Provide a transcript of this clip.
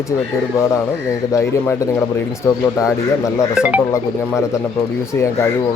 പറ്റിയൊരു ബേർഡാണ്. നിങ്ങൾക്ക് ധൈര്യമായിട്ട് നിങ്ങളുടെ ബ്രീഡിംഗ് സ്റ്റോക്കിലോട്ട് ആഡ് ചെയ്യാം. നല്ല റിസൾട്ടുള്ള കുഞ്ഞന്മാരെ തന്നെ പ്രൊഡ്യൂസ് ചെയ്യാൻ കഴിവുള്ള.